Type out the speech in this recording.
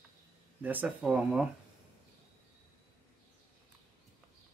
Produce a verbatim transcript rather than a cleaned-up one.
Dessa forma, ó.